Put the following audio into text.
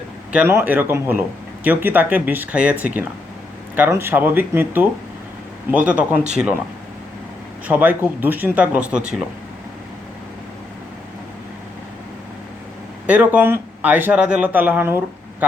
কেন এরকম হলো, কেউ কি তাকে বিষ খাইয়েছে কিনা, কারণ স্বাভাবিক মৃত্যু বলতে তখন ছিল না, সবাই খুব দুশ্চিন্তাগ্রস্ত ছিল। এরকম আয়েশা রাদিয়াল্লাহু তাআলা আনহুর।